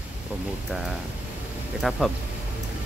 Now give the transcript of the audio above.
Của một cái tác phẩm.